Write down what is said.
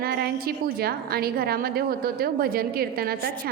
नारायणची पूजा आणि घरामध्ये होतो तो भजन कीर्तनाचा छान.